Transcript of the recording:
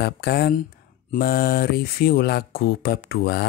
Harapkan mereview lagu bab 2.